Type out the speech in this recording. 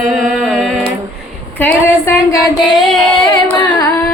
खरं सांगा देवा.